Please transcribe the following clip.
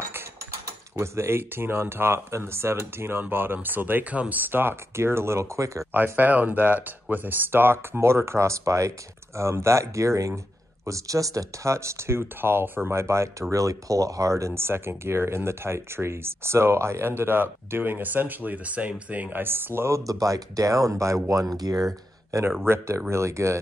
With the 18 on top and the 17 on bottom, so they come stock geared a little quicker. I found that with a stock motocross bike, that gearing was just a touch too tall for my bike to really pull it hard in second gear in the tight trees. So I ended up doing essentially the same thing. I slowed the bike down by one gear and it ripped it really good.